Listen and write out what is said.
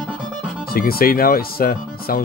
So you can see now it sounds